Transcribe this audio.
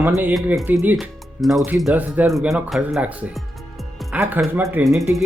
સામાન્ય એક વ્યક્તિ દીઠ 9થી 10 હજાર રૂપિયાનો ખર્ચ લાગશે. આ ખર્ચમાં ટ્રેનની ટિકિટ.